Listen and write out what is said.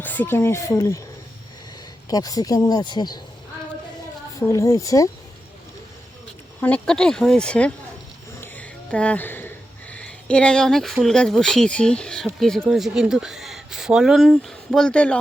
ক্যাপসিকামের ফুল, capsicum গাছের ফুল হয়েছে, অনেক কটাই হয়েছে। তা এর আগে অনেক ফুল গাছ বসিয়েছি, সব কিছু করেছি, কিন্তু ফলন বলতে।